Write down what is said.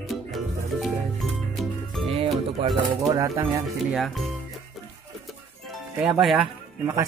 Bagus-bagus guys. Ini untuk warga Bogor datang ya ke sini ya. Oke ya, Bah ya. Terima kasih.